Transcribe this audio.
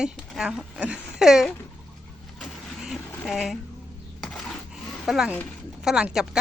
เอา เออฝรั่งฝรั่งจับไก่